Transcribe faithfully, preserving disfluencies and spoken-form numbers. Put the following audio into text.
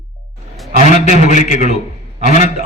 ಅವನದ್ದೇ ಹೊಗಳಿಕೆಗಳು, ಅವನದ್.